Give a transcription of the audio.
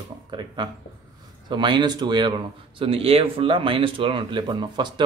இருக்கும், கரெக்டாக? So minus two ஏ பண்ணணும். ஸோ இந்த ஏ ஃபுல்லாக மைனஸ் டூவால் மல்டிப்ளை பண்ணணும். ஃபஸ்ட்.